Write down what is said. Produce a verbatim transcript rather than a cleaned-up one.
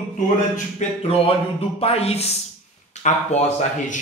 Produtora de petróleo do país, após a